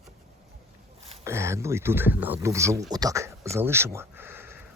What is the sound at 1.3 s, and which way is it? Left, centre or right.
Speech, centre.